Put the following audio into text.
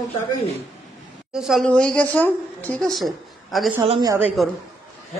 টাকাই নেই। চালু হয়ে গেছে, ঠিক আছে। আগে সালামি আদায় করো।